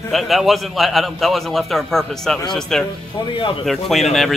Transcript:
That wasn't left there on purpose. That was just their plenty of it. They're cleaning everything.